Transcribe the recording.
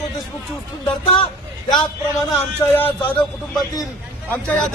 देशमुखची उचलून धरता, त्याचप्रमाणे आमच्या या जाधव कुटुंबातील आमच्या या.